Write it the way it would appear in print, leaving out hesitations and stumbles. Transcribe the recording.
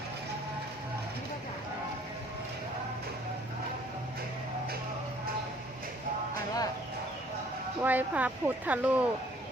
อ่านว่า ไหว้พระพุทธรูป